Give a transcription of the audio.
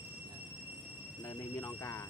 នៅនេះមានអង្គការ។